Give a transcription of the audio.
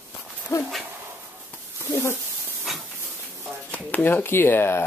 Give me a hug. Give me a hug. Yeah.